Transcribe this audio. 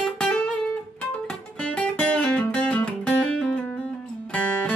(no speech)